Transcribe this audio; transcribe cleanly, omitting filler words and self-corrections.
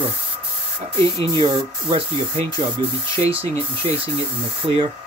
In your rest of your paint job, you'll be chasing it and chasing it in the clear.